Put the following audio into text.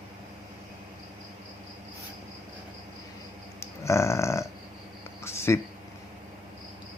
10